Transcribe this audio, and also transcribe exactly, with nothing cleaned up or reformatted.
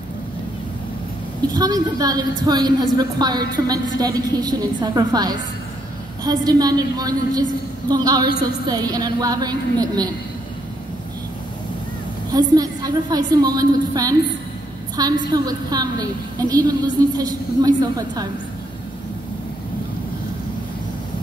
Becoming the valedictorian has required tremendous dedication and sacrifice. It has demanded more than just long hours of study and unwavering commitment. It has meant sacrificing moments with friends, time spent with family, and even losing touch with myself at times.